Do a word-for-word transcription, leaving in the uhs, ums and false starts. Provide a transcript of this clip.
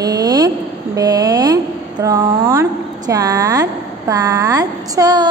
એક, બે, ત્રણ, ચાર, પાંચ, છ.